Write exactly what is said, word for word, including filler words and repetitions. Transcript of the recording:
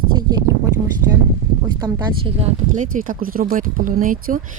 Є, і хочемо ще ось там далі за теплицею також зробити полуницю.